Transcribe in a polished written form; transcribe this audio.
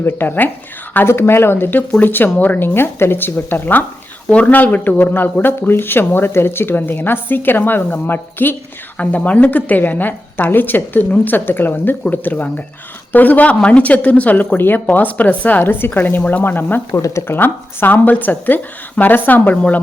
விட்டுறேன். அதுக்கு மேலே வந்துட்டு புளிச்ச மோரை நீங்கள் தெளித்து விட்டுறலாம். ஒரு நாள் விட்டு ஒரு நாள் கூட புளிச்ச மோரை தெளிச்சிட்டு வந்தீங்கன்னா சீக்கிரமாக இவங்க மக்கி அந்த மண்ணுக்கு தேவையான தழைச்சத்து நுண்சத்துக்களை வந்து கொடுத்துருவாங்க. பொதுவாக மணிச்சத்துன்னு சொல்லக்கூடிய பாஸ்பரஸை அரிசி கழனி மூலமாக நம்ம கொடுத்துக்கலாம். சாம்பல் சத்து மரசாம்பல் மூலமாக.